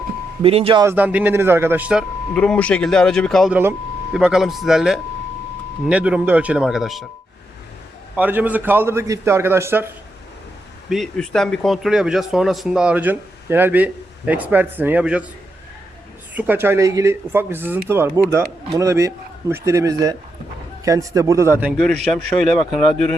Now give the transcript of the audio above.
Birinci ağızdan dinlediniz arkadaşlar. Durum bu şekilde. Aracı bir kaldıralım. Bir bakalım sizlerle ne durumda ölçelim arkadaşlar. Aracımızı kaldırdık lifte arkadaşlar. Bir üstten bir kontrol yapacağız. Sonrasında aracın genel bir ekspertizini yapacağız. Su kaçağıyla ilgili ufak bir sızıntı var burada. Bunu da bir müşterimizle, kendisi de burada zaten, görüşeceğim. Şöyle bakın, radyatörün.